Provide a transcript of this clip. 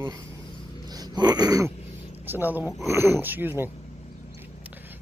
It's another one, excuse me.